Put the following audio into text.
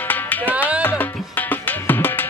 चल।